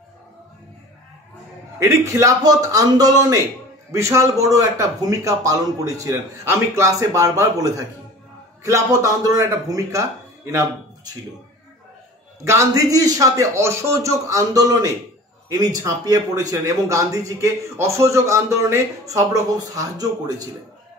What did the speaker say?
এটি খিলাফত আন্দোলনে বিশাল বড় একটা ভূমিকা পালন করেছিলেন। আমি ক্লাসে বারবার বলে থাকি, খিলাফত আন্দোলনের একটা ভূমিকা এনার ছিল। গান্ধীজির সাথে অসহযোগ আন্দোলনে ইনি ঝাঁপিয়ে পড়েছিলেন এবং গান্ধীজিকে অসহযোগ আন্দোলনে সব রকম সাহায্য করেছিলেন।